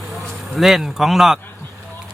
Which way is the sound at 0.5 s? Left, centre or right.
Centre.